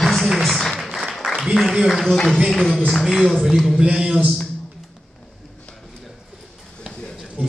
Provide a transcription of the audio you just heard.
Pases bien arriba con toda tu gente, con tus amigos. Feliz cumpleaños.